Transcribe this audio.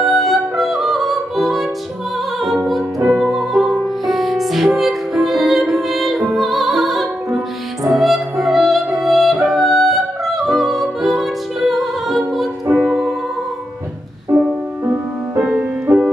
Labbro baciar potrò, se quel bel labbro, se quel bel labbro baciar potrò.